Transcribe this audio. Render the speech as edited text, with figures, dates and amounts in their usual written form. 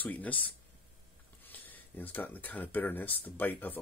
Sweetness. And it's got the kind of bitterness, the bite of a